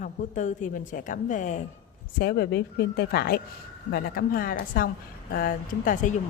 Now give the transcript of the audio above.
Hồng thứ tư thì mình sẽ cắm về, xéo về bên phía tay phải. Vậy là cắm hoa đã xong. Chúng ta sẽ dùng.